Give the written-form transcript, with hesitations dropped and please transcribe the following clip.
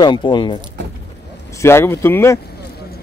Ham polni. Suyagi butunmi?